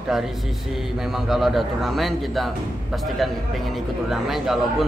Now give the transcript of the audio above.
Dari sisi memang kalau ada turnamen kita pastikan pengen ikut turnamen, kalaupun.